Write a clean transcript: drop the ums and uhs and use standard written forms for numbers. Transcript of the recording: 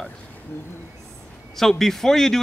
So before you do